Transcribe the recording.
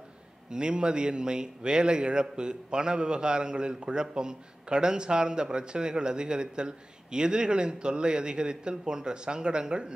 நிம்மதியின்மை, வேலை இழப்பு, பண விவகாரங்களில் குழப்பம், கடன் சார்ந்த பிரச்சனைகள் அதிகரித்தல், எதிரிகளின் தொல்லை அதிகரித்தல் போன்ற சங்கடங்கள்.